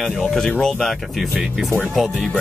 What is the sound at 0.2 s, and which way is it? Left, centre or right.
Speech, centre.